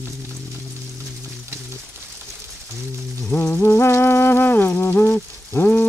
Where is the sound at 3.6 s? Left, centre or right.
Left.